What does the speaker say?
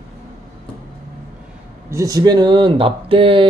이제 집에는 납대.